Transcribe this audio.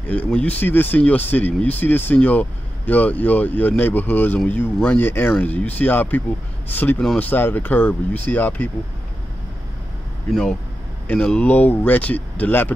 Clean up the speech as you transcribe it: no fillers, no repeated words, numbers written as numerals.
When you see this in your city, when you see this in your neighborhoods, and when you run your errands and you see our people sleeping on the side of the curb, or you see our people, you know, in a low, wretched, dilapidated.